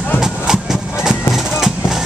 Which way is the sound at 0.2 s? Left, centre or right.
Centre.